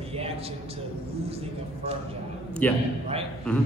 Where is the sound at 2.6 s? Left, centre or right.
Centre.